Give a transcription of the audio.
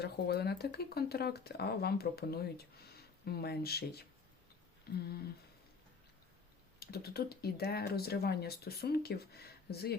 Розраховували на такий контракт, а вам пропонують менший. Тобто тут іде розривання стосунків з